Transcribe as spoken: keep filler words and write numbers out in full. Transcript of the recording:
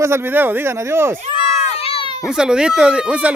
Al video, digan adiós. Un saludito, un saludito.